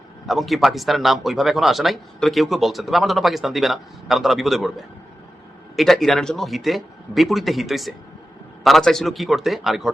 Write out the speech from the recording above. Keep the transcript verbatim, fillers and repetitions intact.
এবং কি পাকিস্তানের নাম ওইভাবে এখনো আসে নাই, তবে কেউ কেউ বলছেন। তবে আমার জন্য পাকিস্তান দিবে না, কারণ তারা বিপদে পড়বে। এটা ইরানের জন্য হিতে বিপরীতে হিত হইছে। তারা চাইছিল কি করতে আর।